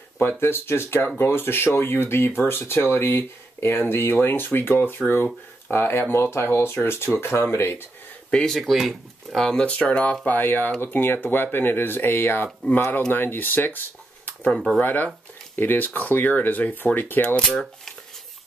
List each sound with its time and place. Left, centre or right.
0.4 s speech: left
8.5 s speech: centre; by 10.1 s left
10.2 s speech: left
17.5 s speech: centre